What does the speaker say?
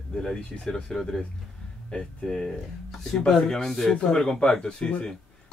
De la Digi 003. Así que básicamente súper compacto, sí.